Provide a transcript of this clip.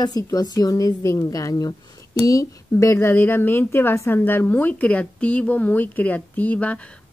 Situaciones de engaño. Y verdaderamente vas a andar muy creativo, muy creativa.